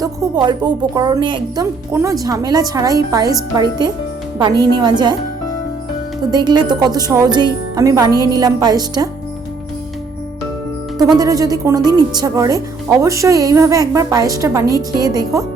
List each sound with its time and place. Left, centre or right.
0.0 s speech: centre
6.3 s speech: centre
10.9 s speech: centre